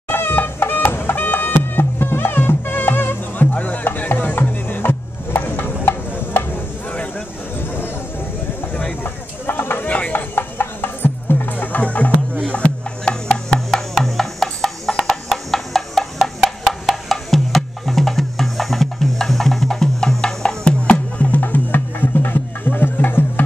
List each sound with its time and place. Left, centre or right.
0.1 s music: left
3.5 s music: left
9.0 s a sound: left
9.8 s a sound: left
10.1 s music: left
13.3 s music: centre
17.1 s music: centre
20.8 s music: left